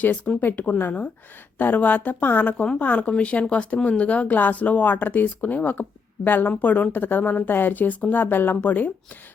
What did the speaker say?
చేసుకుని పెట్టుకున్నాను. తర్వాత పానకం విషయానికి వస్తే ముందుగా గ్లాసులో వాటర్ తీసుకుని ఒక బెల్లం పొడి ఉంటుంది కదా మనం తయారు చేసుకుంది, ఆ బెల్లం పొడి.